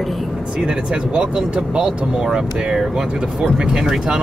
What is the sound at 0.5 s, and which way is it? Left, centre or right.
Speech, right.